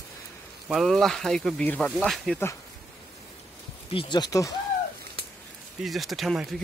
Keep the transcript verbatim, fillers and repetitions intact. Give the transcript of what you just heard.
बल्ल आएको भिरभाट। ल यो त पिच जस्तो पिच जस्तो ठाउँमा आइपुग्यो।